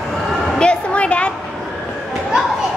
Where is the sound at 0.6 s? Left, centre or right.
Left.